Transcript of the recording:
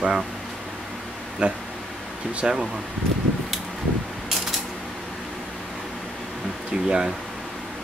Vào đây, chính xác luôn ha. Chiều dài.